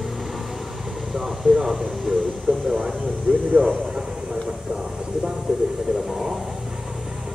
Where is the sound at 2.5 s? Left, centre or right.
Right.